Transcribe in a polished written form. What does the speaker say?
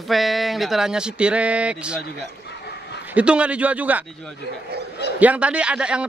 Feng, literannya si T-Rex. Dijual juga. Itu nggak dijual juga? Dijual juga. Yang tadi ada yang